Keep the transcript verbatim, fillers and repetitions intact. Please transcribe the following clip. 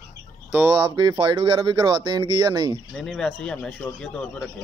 तो आपकी फाइट वगैरह भी करवाते हैं इनकी या नहीं? नहीं नहीं वैसे ही हमने शौकिया तौर पर रखे।